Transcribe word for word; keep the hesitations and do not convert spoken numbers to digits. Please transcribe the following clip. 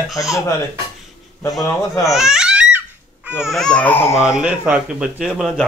हट जाओ सारे, मैं बनाऊंगा साग। तो अपना झाड़ संभाल ले, साग के बच्चे अपना झाड़।